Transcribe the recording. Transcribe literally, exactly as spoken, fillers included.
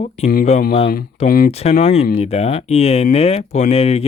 임금왕 동천왕입니다. 이에 내 보낼.